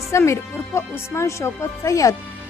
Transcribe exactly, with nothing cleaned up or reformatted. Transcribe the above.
Sameer उर्फ उस्मान शौकत सय्यद.